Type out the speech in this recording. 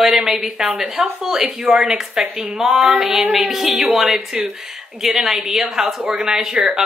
And maybe found it helpful if you are an expecting mom and maybe you wanted to get an idea of how to organize your